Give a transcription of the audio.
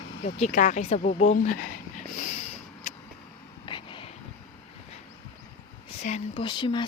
Yukikaki sa bubong. Senboshima.